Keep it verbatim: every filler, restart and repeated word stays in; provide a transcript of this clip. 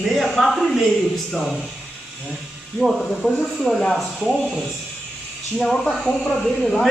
Meia, quatro e meio o pistão. Né? E outra, depois eu fui olhar as compras, tinha outra compra dele lá.